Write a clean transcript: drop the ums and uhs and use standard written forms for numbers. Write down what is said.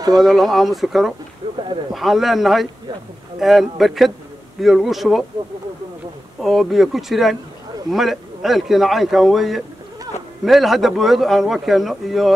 Timaado lama aamusi karo. Waxaan leenahay barkad biyo lagu shubo oo biyo ku jiraan male, ceelkiina caynkan weeye. Meel hadda booyadu aan uga keenno iyo.